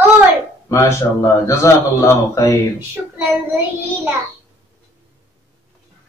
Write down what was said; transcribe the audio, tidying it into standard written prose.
ما شاء الله، جزاك الله خير. شكرا جزيلا.